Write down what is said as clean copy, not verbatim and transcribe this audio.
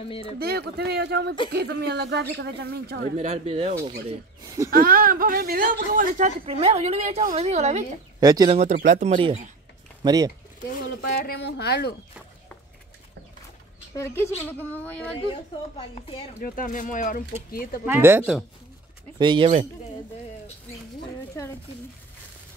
Digo que usted había echado muy poquito, mira la gráfica de Chamín, chaval. Ahí miras el video, vos, María. Ah, pues el video, porque vos le echaste primero. Yo le hubiera echado, me digo, la bicha. Échale en otro plato, María. María. Que solo para remojarlo. Pero qué es lo que me voy a llevar tú. Sopa le hicieron. Yo también me voy a llevar un poquito. ¿De esto? Sí, lleve. Voy a echar aquí.